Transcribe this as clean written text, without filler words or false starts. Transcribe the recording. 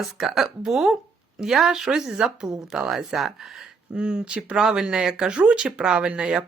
Ласка, бо я щось заплуталася. Чи правильно я кажу, чи правильно я.